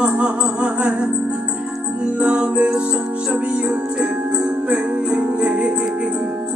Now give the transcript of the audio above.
Love is such a beautiful thing.